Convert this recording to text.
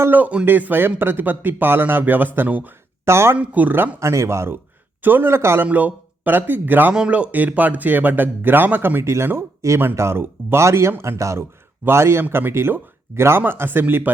ఉండే స్వయం ప్రతిపత్తి పాలనా వ్యవస్థను తాన్ కుర్రం అనేవారు. చోళుల కాలంలో ప్రతి గ్రామంలో ఏర్పాటు చేయబడ్డ గ్రామ కమిటీలను ఏమంటారు? వారియం అంటారు. వారియం కమిటీలు గ్రామ అసెంబ్లీ.